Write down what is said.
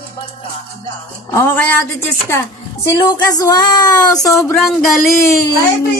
Oh, kay Ate Cheska. Si Lucas, wow! Sobrang galing.